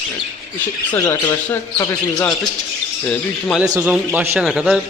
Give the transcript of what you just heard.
Evet. Kısaca arkadaşlar, kafesimizde artık büyük ihtimalle sezon başlayana kadar.